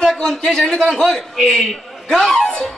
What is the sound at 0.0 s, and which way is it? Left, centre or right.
A man's voice, centre.